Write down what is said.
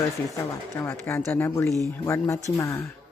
อศรีสวัสดิ์จังหวัดกาญจนบุรี วัดมัชฌิมา